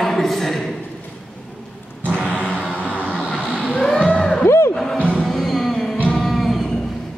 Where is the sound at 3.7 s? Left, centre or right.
Left.